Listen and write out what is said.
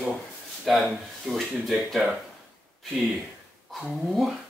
Dann durch den Sektor PQ.